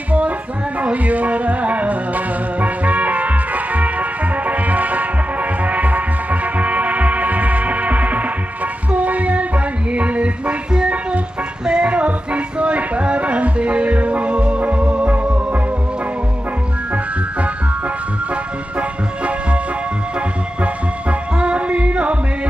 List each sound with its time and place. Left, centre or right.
0.7 s music: right
8.9 s child singing: right
9.9 s a sound: right
11.6 s music: right
11.9 s music: right
18.3 s music: right
20.6 s music: right